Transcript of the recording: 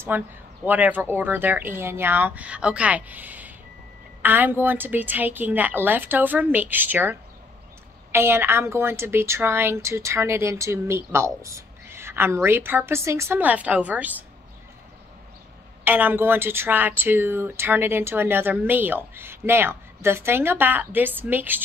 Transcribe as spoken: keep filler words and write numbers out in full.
One, whatever order they're in, y'all. Okay, I'm going to be taking that leftover mixture and I'm going to be trying to turn it into meatballs. I'm repurposing some leftovers and I'm going to try to turn it into another meal. Now, the thing about this mixture